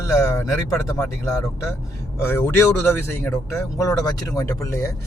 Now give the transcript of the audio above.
நெறிப்படுத்த மாட்டீங்களா டாக்டர்? ஒரே ஒரு உதவி செய்யுங்க டாக்டர், உங்களோட வச்சிருங்க இந்த பிள்ளைய.